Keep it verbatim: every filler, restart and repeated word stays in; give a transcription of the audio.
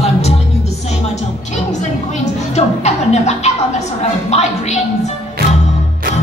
I'm telling you the same I tell kings and queens. Don't ever, never, ever mess around with my greens.